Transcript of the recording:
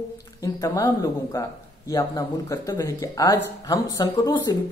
इन तमाम लोगों का ये अपना मूल कर्तव्य है कि आज हम संकटों से भी।